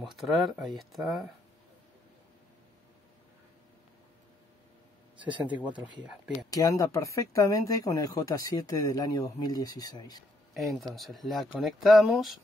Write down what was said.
Mostrar, ahí está. 64 GB. Bien, que anda perfectamente con el J7 del año 2016. Entonces la conectamos.